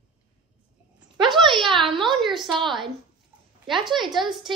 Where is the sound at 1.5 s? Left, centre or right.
Centre.